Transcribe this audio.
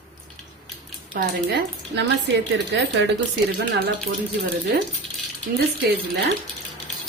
பாருங்க, நம்ம சேர்த்திருக்க கடுகு சீரகம் நல்லா பொரிஞ்சு வருது. இந்த ஸ்டேஜ்ல